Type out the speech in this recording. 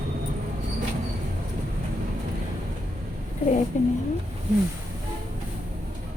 ఇక్కడ అయిపోయినాయా?